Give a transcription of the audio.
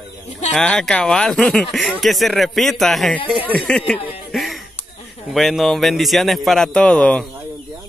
Ah, cabal, que se repita. Bueno, bendiciones para todos.